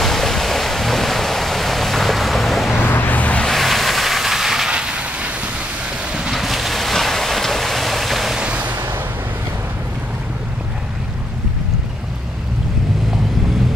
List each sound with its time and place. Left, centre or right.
0.0 s waves: centre
2.8 s vehicle: left
3.4 s vehicle: centre
6.1 s waves: centre
8.4 s a sound: centre